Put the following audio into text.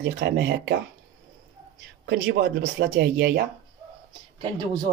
الإقامة هكا، وكنجيبوا هاد البصله حتى هيايا كندوزوها.